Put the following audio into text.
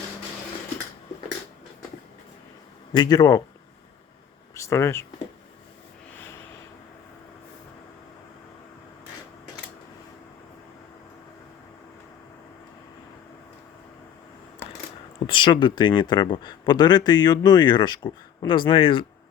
Відірвав. Представляєш? От що дитині треба? Подарити їй одну іграшку, вона з неї.